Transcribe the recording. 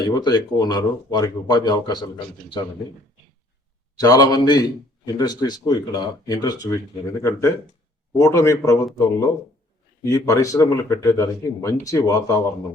యువత ఎక్కువ ఉన్నారు, వారికి ఉపాధి అవకాశాలు కల్పించాలని చాలామంది ఇండస్ట్రీస్కు ఇక్కడ ఇంట్రెస్ట్ చూపిస్తున్నారు. ఎందుకంటే కూటమి ప్రభుత్వంలో ఈ పరిశ్రమలు పెట్టేదానికి మంచి వాతావరణం.